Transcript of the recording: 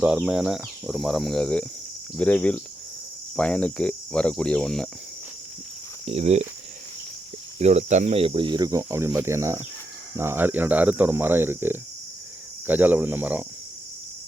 ஒரு அருமையான ஒரு மரமுங்க அது. விரைவில் பயனுக்கு வரக்கூடிய ஒன்று இது. இதோட தன்மை எப்படி இருக்கும் அப்படின்னு பார்த்தீங்கன்னா, நான் என்னோடய அறுத்த ஒரு மரம் இருக்குது, கஜால விழுந்த மரம்.